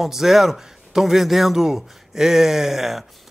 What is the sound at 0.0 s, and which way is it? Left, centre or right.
A man's voice, centre.